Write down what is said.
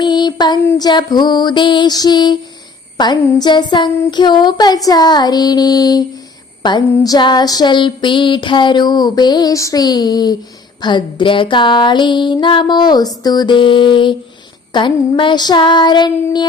പഞ്ചഭൂതേശി പഞ്ചസംഖ്യോപചാരിണി പഞ്ചാശൽപീഠരൂപേ ശ്രീ ഭദ്രകാളി നമോസ്തുതേ. കന്മശാരണ്യ.